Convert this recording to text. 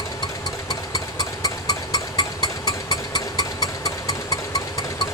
(no speech)